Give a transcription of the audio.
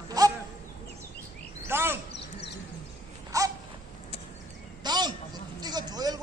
Up, down, up, down. కొద్దిగా జోయల్.